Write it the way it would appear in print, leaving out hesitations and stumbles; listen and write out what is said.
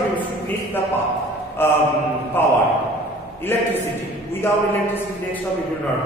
You should need the power, electricity. Without electricity, desktop it will not.